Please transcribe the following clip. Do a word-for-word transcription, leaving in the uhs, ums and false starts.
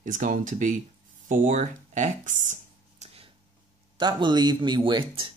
is going to be four x. That will leave me with